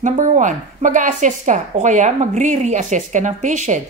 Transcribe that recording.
Number 1, mag-a-assess ka o kaya magre-reassess ka ng patient.